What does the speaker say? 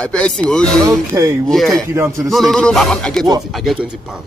Person. Oh yeah. Okay, we'll take you down to the station. No, Baba, I get 20. I get 20 pounds.